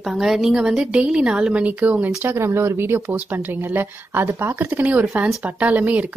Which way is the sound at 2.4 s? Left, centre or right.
Right.